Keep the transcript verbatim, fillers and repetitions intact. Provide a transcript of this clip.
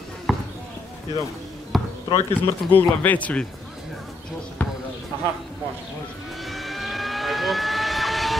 Idemo. Trojka iz mrtvog ugla već vidi. Aha, može, može. Ajmo.